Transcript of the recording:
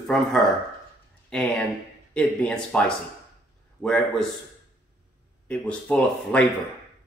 From her and it being spicy, where it was full of flavor.